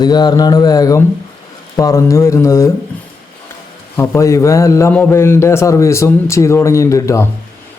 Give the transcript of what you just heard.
ഇത് കാരണമാണ് വേഗം പറഞ്ഞു വരുന്നത്. അപ്പോൾ ഇവ എല്ലാ മൊബൈലിന്റെ സർവീസും ചെയ്തു തുടങ്ങിയിട്ടുണ്ട് കേട്ടോ.